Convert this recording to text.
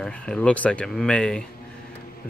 It looks like it may.